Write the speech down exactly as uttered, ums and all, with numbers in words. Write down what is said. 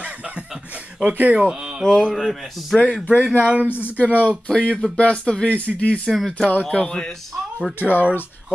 Okay, well, Oh, well, Bra- Braden Adams is gonna play you the best of A C D C and Metallica for, Always. for two hours.